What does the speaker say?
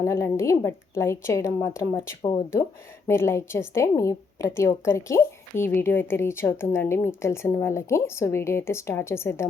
అండి, but like చేయడం మాత్రం మర్చిపోవద్దు. మీరు లైక్ చేస్తే మీ ప్రతి ఒక్కరికి ఈ వీడియో అయితే రీచ్ అవుతుందండి, మీకు తెలిసిన వాళ్ళకి. సో వీడియో అయితే స్టార్ట్ చేసేద్దాం.